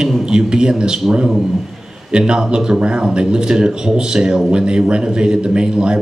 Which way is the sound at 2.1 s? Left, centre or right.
Right.